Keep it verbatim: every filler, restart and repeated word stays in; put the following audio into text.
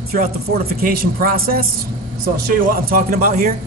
throughout the fortification process. So I'll show you what I'm talking about here.